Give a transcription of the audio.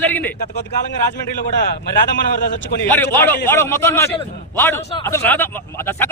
జరిగింది. గత కొద్ది కాలంగా రాజమండ్రిలో కూడా మరి రాధా మనోహర్ దాస్ వచ్చి కొన్ని మరి వాడు మొత్తం మాది. వాడు అసలు రాధా.